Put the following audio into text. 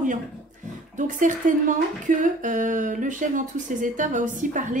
Donc certainement que le chef dans tous ses états va aussi parler.